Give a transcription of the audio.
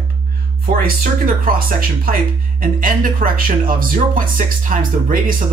For a circular cross-section pipe, an end correction of 0.6 times the radius of the